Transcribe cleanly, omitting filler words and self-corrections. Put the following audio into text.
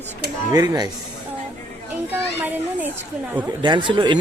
Very nice. ఇంకా మరెన్నో నేర్చుకున్నాను. ఓకే, డ్యాన్స్లో ఎన్ని